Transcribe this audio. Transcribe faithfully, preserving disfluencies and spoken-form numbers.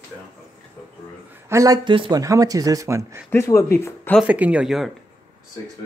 Down up, up the road. I like this one. How much is this one? This will be perfect in your yard. Six.